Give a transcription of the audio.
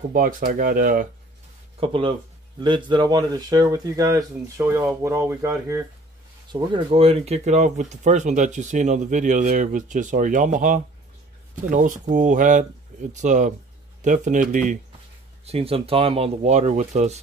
Box. I got a couple of lids that I wanted to share with you guys and show y'all what all we got here. So we're gonna go ahead and kick it off with the first one that you've seen on the video there, was just our Yamaha. It's an old school hat. It's definitely seen some time on the water with us.